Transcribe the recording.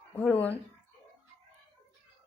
घोळवून.